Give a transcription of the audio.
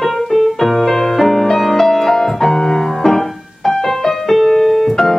(no speech)